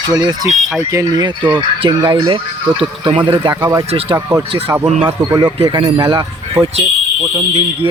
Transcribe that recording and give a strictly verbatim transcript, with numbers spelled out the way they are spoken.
চলে এসেছি সাইকেল নিয়ে তো চেঙ্গাইলে। তো তো তোমাদেরও দেখাবার চেষ্টা করছি, শ্রাবণ মাস উপলক্ষে এখানে মেলা হচ্ছে। প্রথম দিন গিয়ে।